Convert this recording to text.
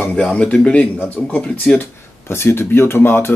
Fangen wir an mit den Belegen. Ganz unkompliziert. Passierte Biotomate.